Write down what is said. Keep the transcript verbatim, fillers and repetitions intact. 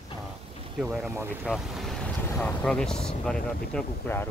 त्यो भएर म भित्र प्रवेश गरेर भित्रको कुराहरू।